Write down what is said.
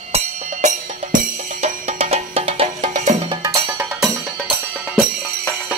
(no speech)